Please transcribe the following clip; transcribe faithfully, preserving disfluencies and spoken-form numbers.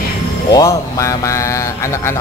Ủa mà mà anh anh.